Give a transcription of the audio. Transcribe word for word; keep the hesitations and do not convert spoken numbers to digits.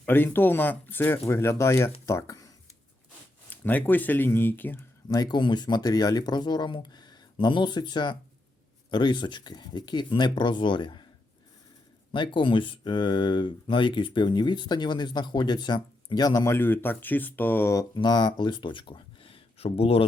Орієнтовно це виглядає так. На якоїсь лінійці, на якомусь матеріалі прозорому наносяться рисочки, які не прозорі. На якомусь, е, на якійсь певній відстані вони знаходяться. Я намалюю так чисто на листочку, щоб було.